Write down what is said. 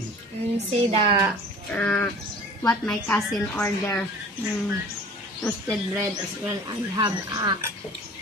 And see the what my cousin order. Toasted bread as well and have a.